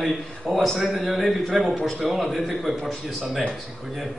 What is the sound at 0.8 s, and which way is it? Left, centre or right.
Speech, centre.